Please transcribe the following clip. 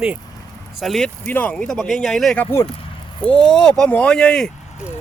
นี่สลิดพี่น้องมีแตะบักใหญ่ๆเลยครับพูดโอ้ปลาหมอใหญ่